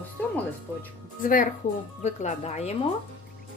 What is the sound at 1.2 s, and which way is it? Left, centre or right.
A woman's voice, left.